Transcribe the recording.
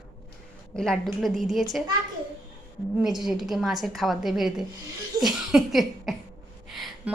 ওই লাড্ডুগুলো দিয়ে দিয়েছে মেজো জেঠুকে মাছের খাবার দেবে বেরোতে।